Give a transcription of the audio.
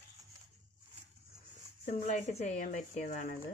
സിമ്പിളായിട്ട് ചെയ്യാൻ പറ്റിയതാണിത്.